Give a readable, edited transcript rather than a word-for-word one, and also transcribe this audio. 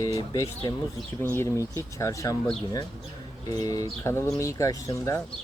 5 Temmuz 2022 Çarşamba günü. Kanalımı ilk açtığımda